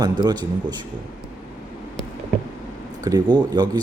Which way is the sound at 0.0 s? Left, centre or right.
Centre.